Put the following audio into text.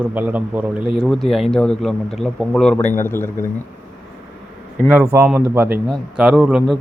பல்லடம் போகிற வழியில் 25வது கிலோமீட்டரில் பொங்கலூர் அப்படிங்கிற இடத்துல இருக்குதுங்க. இன்னொரு ஃபார்ம் வந்து பார்த்திங்கன்னா கரூர்லேருந்து